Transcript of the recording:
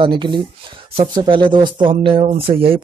निकली। सबसे पहले दोस्तों हमने उनसे यही।